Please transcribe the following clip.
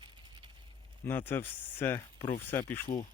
На це все про все пішло.